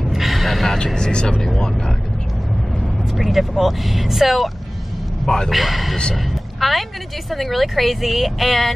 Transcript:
And matching Z71 package. It's pretty difficult. So, by the way, I'm just saying. I'm gonna do something really crazy and